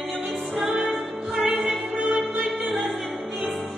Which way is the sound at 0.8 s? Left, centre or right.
Centre.